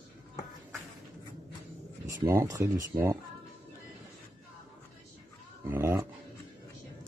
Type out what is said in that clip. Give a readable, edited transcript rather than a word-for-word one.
Doucement, très doucement. Voilà.